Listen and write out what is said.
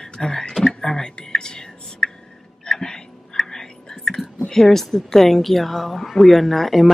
All right, bitches. All right, let's go. Here's the thing, y'all. We are not in my